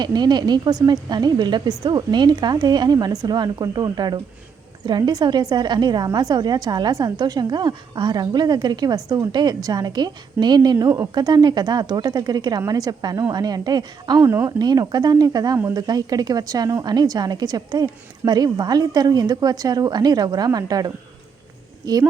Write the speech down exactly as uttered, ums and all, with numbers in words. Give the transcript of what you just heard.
నేనే నీకోసమే అని బిల్డప్ ఇస్తూ నేను కాదే అని మనసులో అనుకుంటూ ఉంటాడు. రండి శౌర్య సార్ అని రామా శౌర్య చాలా సంతోషంగా ఆ రంగుల దగ్గరికి వస్తూ ఉంటే జానకి నేను నిన్ను ఒక్కదాన్నే కదా తోట దగ్గరికి రమ్మని చెప్పాను అని అంటే, అవును నేను ఒక్కదాన్నే కదా ముందుగా ఇక్కడికి వచ్చాను అని జానకి చెప్తే, మరి వాళ్ళిద్దరూ ఎందుకు వచ్చారు అని రఘురామ్ అంటాడు. ఏమో.